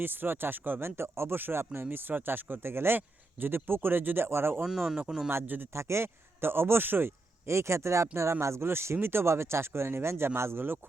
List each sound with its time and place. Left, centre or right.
0.0 s speech: right
4.6 s speech: centre
5.3 s speech: right